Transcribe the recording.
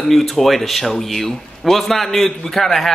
New toy to show you. Well, it's not new. We kind of had